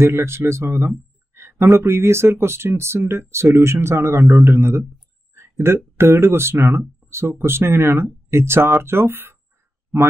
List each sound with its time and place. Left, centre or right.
0.0 s speech: right
5.3 s a sound: right
5.9 s speech: right